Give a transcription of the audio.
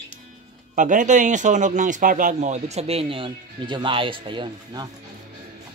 Pag ganito yung sunog ng spark plug mo, ibig sabihin yun, medyo maayos pa yun, no?